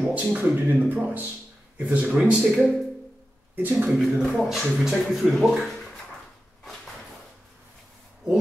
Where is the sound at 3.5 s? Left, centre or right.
Right.